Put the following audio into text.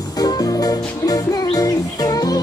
It's never the same.